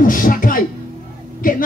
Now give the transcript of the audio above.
Shakai. Que.